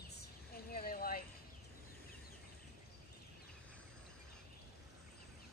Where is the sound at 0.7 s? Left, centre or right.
Left.